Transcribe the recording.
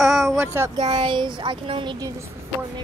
What's up, guys? I can only do this for 4 minutes.